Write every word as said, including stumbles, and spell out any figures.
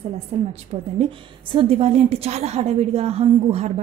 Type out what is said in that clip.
అస్సలు మర్చిపోతండి. సో దివాళీ అంటే చాలా హడావిడిగా హంగు హర్బ.